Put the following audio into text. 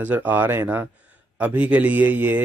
नज़र आ रहे हैं ना, अभी के लिए ये।